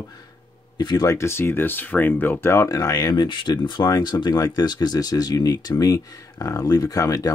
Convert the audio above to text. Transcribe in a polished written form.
If you'd like to see this frame built out, and I am interested in flying something like this because this is unique to me, leave a comment down.